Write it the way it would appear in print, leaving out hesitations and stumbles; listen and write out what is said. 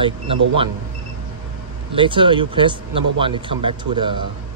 Like number 1. Later you press number 1, it come back to the